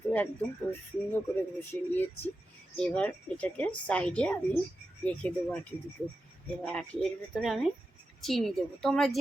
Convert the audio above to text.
একদম সুন্দর করে ঘষে নিয়েছি। এবার এটাকে সাইডে আমি রেখে দেবো আটি দুটো। এবার আটি এর ভেতরে আমি চিনি দেবো। তোমরা যে